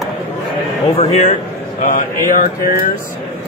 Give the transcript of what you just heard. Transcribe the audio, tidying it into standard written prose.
Over here, AR carriers.